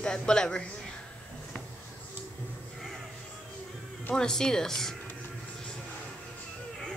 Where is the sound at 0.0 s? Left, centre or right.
Centre.